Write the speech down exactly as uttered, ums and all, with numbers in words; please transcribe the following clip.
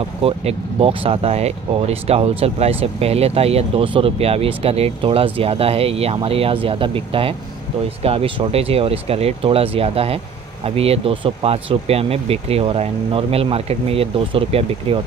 आपको एक बॉक्स आता है और इसका होलसेल प्राइस है, पहले था ये दो सौ रुपया, अभी इसका रेट थोड़ा ज़्यादा है। ये हमारे यहाँ ज़्यादा बिकता है तो इसका अभी शॉर्टेज है और इसका रेट थोड़ा ज़्यादा है। अभी ये दो सौ पाँच रुपया में बिक्री हो रहा है। नॉर्मल मार्केट में ये दो सौ रुपया बिक्री होता है।